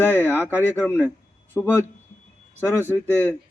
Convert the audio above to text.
બધાએ આ કાર્યક્રમને ખૂબ જ સરસ રીતે.